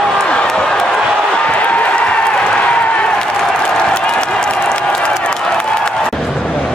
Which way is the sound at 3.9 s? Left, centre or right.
Left.